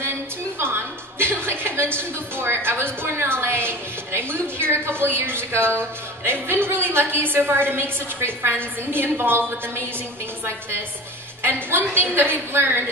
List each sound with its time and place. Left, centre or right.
0.6 s music: right
2.0 s a woman's voice: right
11.4 s a woman's voice: right